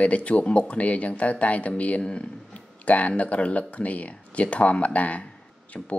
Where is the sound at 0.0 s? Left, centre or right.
Left.